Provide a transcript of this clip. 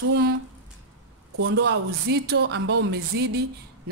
Sumu, kuondoa uzito ambao umezidi.